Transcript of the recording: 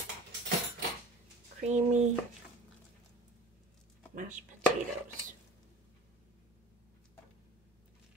Creamy mashed potatoes.